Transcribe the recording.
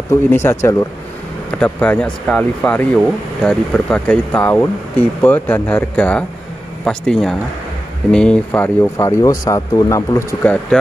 Ini saja lur, ada banyak sekali Vario dari berbagai tahun, tipe dan harga pastinya. Ini Vario 160 juga ada.